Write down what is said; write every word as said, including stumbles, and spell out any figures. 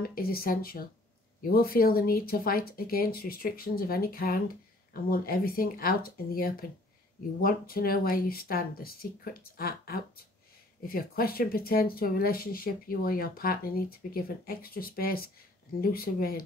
Is essential. You will feel the need to fight against restrictions of any kind and want everything out in the open. You want to know where you stand. The secrets are out. If your question pertains to a relationship, you or your partner need to be given extra space and looser rein.